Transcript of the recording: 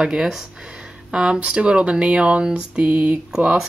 I guess. Still got all the neons, the glass